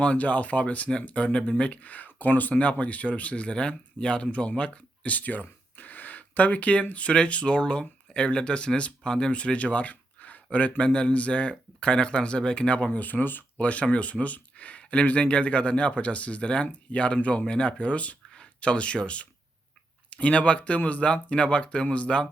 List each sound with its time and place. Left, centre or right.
0.0 s speech: left
1.8 s speech: left
5.1 s speech: left
10.8 s speech: left
13.0 s speech: left
13.6 s speech: left